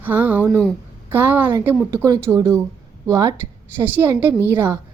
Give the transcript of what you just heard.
హా అవును, కావాలంటే ముట్టుకొని చూడు. వాట్? శశి అంటే మీరా?